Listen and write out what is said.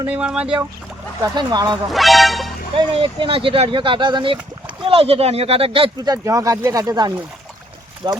નહીં વાણવા દેવ કશે ને વાણો તો કઈ નહીં. એક પેના ચેટાણીઓ કાંટા અને એક પેલા ચેટાણીઓ કાંટા ગાય તું તાર જ્યાં કાઢીએ કાઢે તાણીઓ.